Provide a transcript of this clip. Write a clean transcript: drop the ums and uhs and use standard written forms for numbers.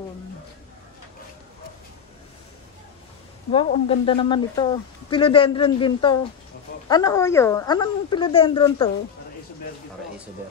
Wow, ang ganda naman ito. Philodendron din to. Ano ho yun? Anong philodendron to? Paraiso Verde.